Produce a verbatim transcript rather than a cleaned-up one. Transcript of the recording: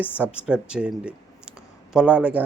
Subscribe చేయండి. పొలాలు.